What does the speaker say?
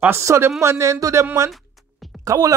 I saw the man then do them, man. Cause hold